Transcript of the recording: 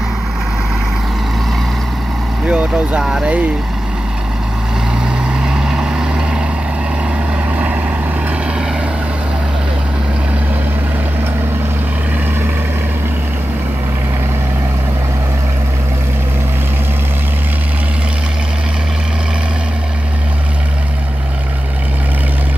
Yo, trâu già đây.